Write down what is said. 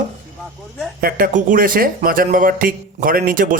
একটা কুকুর এসে মাচান বাবার ঠিক ঘরের নিচে বসে।